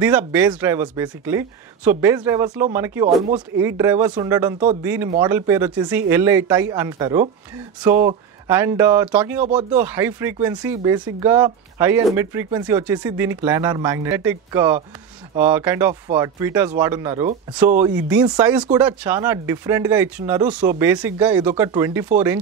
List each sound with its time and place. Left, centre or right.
0.3 s speech: centre
9.5 s speech: right
9.8 s speech: centre